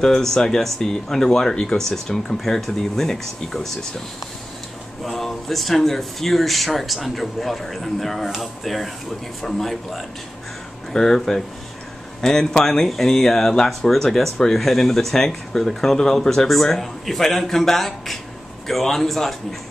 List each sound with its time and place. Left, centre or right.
0.0 s speech: centre
5.0 s speech: centre